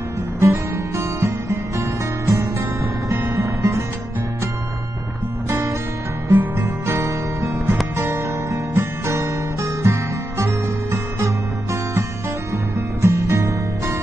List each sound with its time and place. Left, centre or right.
0.4 s music: right
5.5 s music: right
6.3 s music: right
8.0 s guitar: right
13.0 s music: right